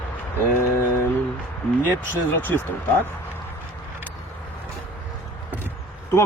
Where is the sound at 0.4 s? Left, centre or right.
Left.